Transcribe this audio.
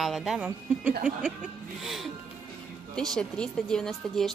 Да, мам? 1399.